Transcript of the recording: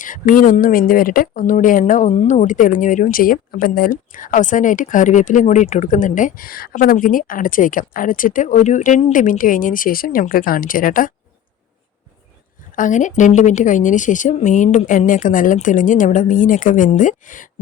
മീനൊന്ന് വെന്ത് വരട്ടെ. ഒന്നുകൂടി എണ്ണ ഒന്നുകൂടി തെളിഞ്ഞു വരികയും ചെയ്യും. അപ്പോൾ എന്തായാലും അവസാനമായിട്ട് കറിവേപ്പിലയും കൂടി ഇട്ട് കൊടുക്കുന്നുണ്ട്. അപ്പോൾ നമുക്കിനി അടച്ച് വയ്ക്കാം. അടച്ചിട്ട് ഒരു 2 മിനിറ്റ് കഴിഞ്ഞതിന് ശേഷം നമുക്ക് കാണിച്ചു തരാം കേട്ടോ. അങ്ങനെ 2 മിനിറ്റ് കഴിഞ്ഞതിന് ശേഷം വീണ്ടും എണ്ണയൊക്കെ നല്ല തെളിഞ്ഞ് നമ്മുടെ മീനൊക്കെ വെന്ത്.